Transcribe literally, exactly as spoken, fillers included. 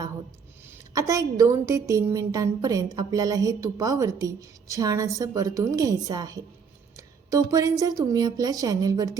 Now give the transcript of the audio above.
आहोत. आता एक दोन ते तीन मिनिटांपर्यंत आपल्याला हे तुपावरती छान असं परतून घ्यायचं आहे. तोपर्यंत जर तुम्ही आपल्या चॅनेलवरती